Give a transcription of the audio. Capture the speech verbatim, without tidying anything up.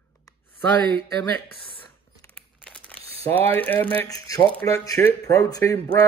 S I M X. S I M X chocolate chip protein brown.